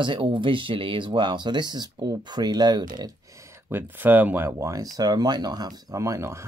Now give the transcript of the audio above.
Does it all visually as well. So this is all preloaded with firmware wise. So I might not